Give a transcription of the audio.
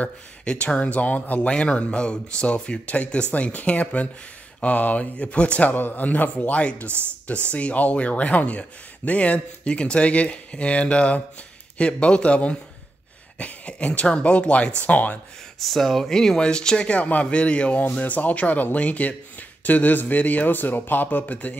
It turns on a lantern mode. So if you take this thing camping, it puts out enough light to see all the way around you. Then you can take it and hit both of them and turn both lights on. So anyways, check out my video on this. I'll try to link it to this video so it'll pop up at the